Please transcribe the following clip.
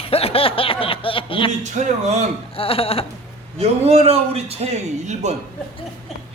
우리 처형은 영원한 우리 처형이 1번.